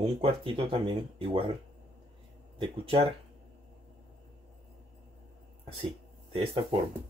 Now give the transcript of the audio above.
Un cuartito también igual de cuchara. Así, de esta forma.